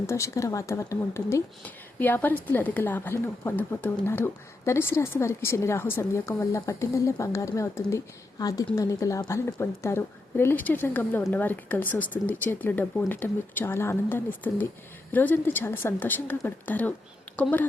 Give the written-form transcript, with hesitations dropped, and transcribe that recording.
సంతోషకర వాతావరణం ఉంటుంది. వ్యాపారస్తులు అధిక లాభాలను పొందబోతూ ఉన్నారు. ధనుసు రాశి వారికి శని రాహు సంయోగం వల్ల పట్టిందల్లా బంగారమే అవుతుంది. ఆర్థికంగా అనేక లాభాలను పొందుతారు. రియల్ ఎస్టేట్ రంగంలో ఉన్నవారికి కలిసి వస్తుంది. చేతిలో డబ్బు ఉండటం మీకు చాలా ఆనందాన్ని ఇస్తుంది. రోజంతా చాలా సంతోషంగా గడుపుతారు. కుంభరాశి.